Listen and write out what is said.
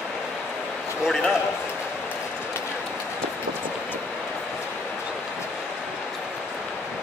40 love.